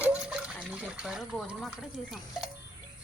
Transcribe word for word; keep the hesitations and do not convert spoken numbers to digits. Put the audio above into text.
అన్నీ చెప్పారు. భోజనం అక్కడే చేసాం.